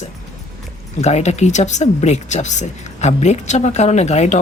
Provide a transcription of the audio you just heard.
গাড়িটা কী চাপছে? ব্রেক চাপছে। আর ব্রেক চাপার কারণে গাড়িটা।